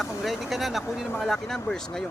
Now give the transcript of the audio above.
Kung ready ka na, na kunin ang mga lucky numbers ngayong